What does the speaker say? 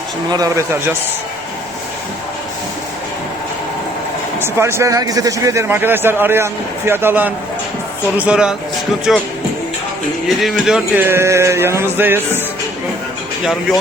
Şimdi bunları da arabaya saracağız. Sipariş veren herkese teşekkür ederim arkadaşlar. Arayan, fiyat alan, soru soran, sıkıntı yok. 7/24 yanınızdayız. Yardımcı.